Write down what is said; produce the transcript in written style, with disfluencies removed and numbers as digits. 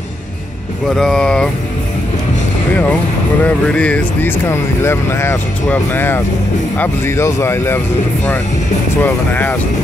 But you know, whatever it is, these come in 11 and a half and 12 and a half. I believe those are 11s in the front, 12 and a half in the